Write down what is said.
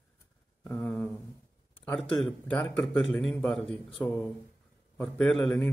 அடுத்து டேரக்டர் பேர் Lenin Bharathi. So அவர் பேரில் லெனின்.